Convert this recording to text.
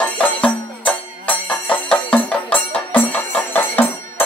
(no speech)